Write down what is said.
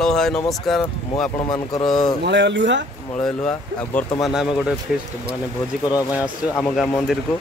Hello, high, ନମସ୍କାର। ମୁଁ ଆପଣମାନଙ୍କର ମଳୟ ଲୁହା। ମଳୟ ଲୁହା। ଆଉ ବର୍ତ୍ତମାନ ଆମେ ଗୋଟେ ଫିଷ୍ଟ ମାନେ ଭୋଜି କରିବା ପାଇଁ ଆସିଛୁ ଆମ ଗାଁ ମନ୍ଦିରକୁ।